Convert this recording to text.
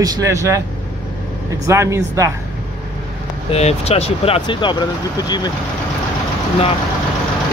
Myślę, że egzamin zda w czasie pracy. Dobra, teraz wychodzimy na.